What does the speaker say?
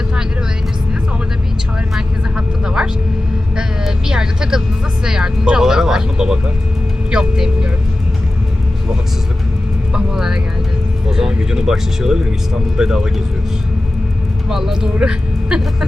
Detayları öğrenirsiniz. Orada bir çağrı merkezi hattı da var. Bir yerde takıldığınızda size yardımcı oluyorlar. Babalara var mı Babakar? Yok diye biliyorum. Bu haksızlık. Babalara geldi. O zaman videonun başlığı şey olabilir mi? İstanbul bedava geziyoruz. Vallahi doğru.